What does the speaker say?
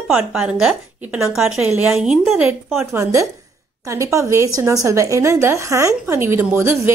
பாட் பாருங்க, இப்போ நான் காட்டுறேன் இல்லையா, இந்த ரெட் பாட் வந்து கண்டிப்பாக வேஸ்ட்டுன்னு தான் சொல்வேன். ஏன்னா இதை ஹேங் பண்ணி விடும்போது.